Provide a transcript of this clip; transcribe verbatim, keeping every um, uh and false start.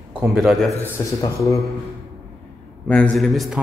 Kombi radiator hissəsi taxılıb. Mənzilimiz tam.